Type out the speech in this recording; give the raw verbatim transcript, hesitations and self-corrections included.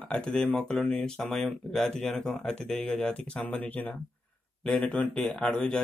అతిథేయ మొక్కలోని సమయం వ్యాధిజనకం అతిథేయ జాతికి సంబంధించిన లేనటువంటి అడవి జాతి.